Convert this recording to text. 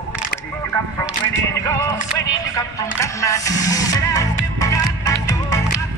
Where did you come from? Where did you go? Where did you come from, Cotton Eye Joe? If it hadn't been for Cotton Eye Joe.